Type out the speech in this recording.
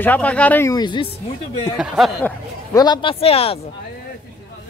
Já pra Garanhuns, viu? Muito bem. Vou lá pra Ceasa.